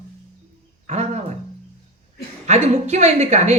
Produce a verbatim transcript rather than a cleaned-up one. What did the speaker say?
అలా రావాలి. అది ముఖ్యమైంది. కానీ.